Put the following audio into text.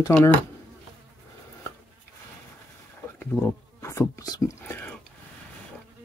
On her. Give a little.